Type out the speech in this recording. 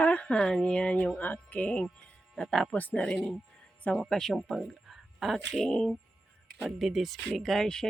Yan yung aking natapos na rin sa wakas yung aking pagdi-display, guys.